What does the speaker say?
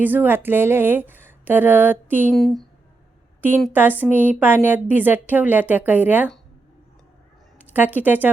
भिजू घातलेले आहे. तर 3 तास मी पाण्यात भिजत ठेवल्या त्या कैऱ्या, का की त्याच्या.